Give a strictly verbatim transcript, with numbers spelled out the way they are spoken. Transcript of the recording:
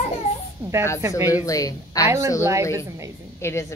That's Absolutely. Amazing. Island life Absolutely. Is amazing. It is.